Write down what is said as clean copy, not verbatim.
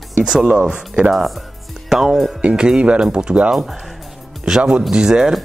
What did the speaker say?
It's All Love era tão incrível em Portugal. Já vou te dizer.